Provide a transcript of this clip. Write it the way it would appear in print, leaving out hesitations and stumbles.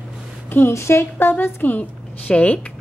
Can you shake, Bubba's? Can you shake?